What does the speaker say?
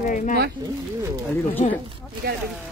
Very much. A little chicken. You got it.